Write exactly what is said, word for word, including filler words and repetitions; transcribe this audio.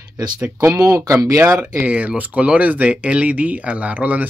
Este, cómo cambiar eh, los colores de L E D a la Roland.